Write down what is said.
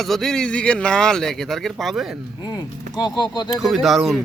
যদি রিজিকে না লেখে তার কি পাবেন? খুবই দারুণ।